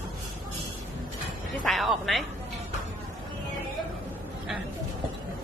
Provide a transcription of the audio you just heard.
พี่สายเอาออกไหม อ่ะ